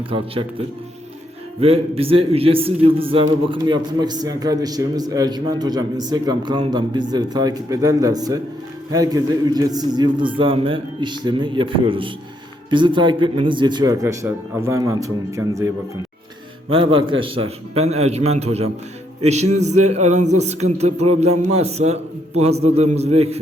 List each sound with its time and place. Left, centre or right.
0.1 s a man's voice: right
1.6 s a man's voice: right